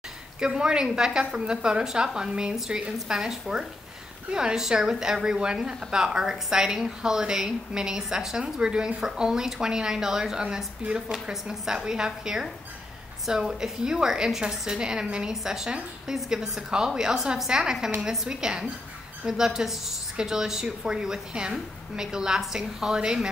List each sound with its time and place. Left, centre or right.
0.4 s a woman's voice: centre